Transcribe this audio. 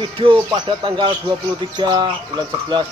Video pada tanggal 23 bulan 11.